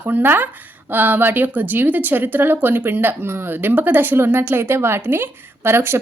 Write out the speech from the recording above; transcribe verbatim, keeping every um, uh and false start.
కాకుండా వాటి యొక్క జీవిత చరిత్రలో కొన్ని పిండ డింబక దశలు ఉన్నట్లయితే వాటిని పరోక్ష.